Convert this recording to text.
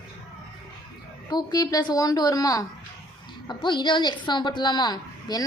Two K plus ஒன்ட்டு வருமா? அப்போது இதை வந்து எக்ஸ் சமப்படுத்தலாமா? என்ன?